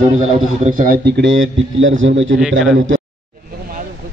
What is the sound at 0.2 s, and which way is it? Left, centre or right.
A man's voice, right.